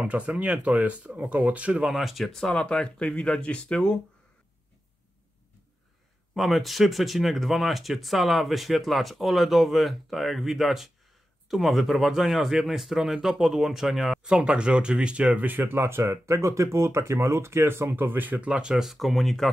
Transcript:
Czasem nie, to jest około 3,12 cala, tak jak tutaj widać gdzieś z tyłu. Mamy 3,12 cala, wyświetlacz OLEDowy, tak jak widać. Tu ma wyprowadzenia z jednej strony do podłączenia. Są także oczywiście wyświetlacze tego typu, takie malutkie. Są to wyświetlacze z komunikacją.